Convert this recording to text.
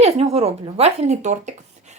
Я з нього роблю? Вафельний тортик.